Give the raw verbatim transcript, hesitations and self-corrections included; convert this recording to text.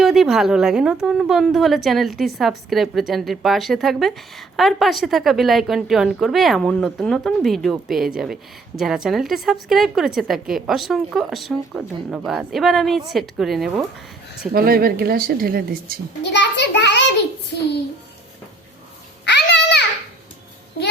যদি ভালো লাগে, নতুন বন্ধু হলে চ্যানেলটি সাবস্ক্রাইব করে চ্যানেলটির পাশে থাকবে আর পাশে থাকা বেল আইকনটি অন করবে, এমন নতুন নতুন ভিডিও পেয়ে যাবে। যারা চ্যানেলটি সাবস্ক্রাইব করেছে তাকে অসংখ্য অসংখ্য ধন্যবাদ। এবার আমি সেট করে নেব। বলো, এবার গ্লাসে ঢেলে দিচ্ছি। গ্লাসে ঢেলে দিচ্ছি। আ না না।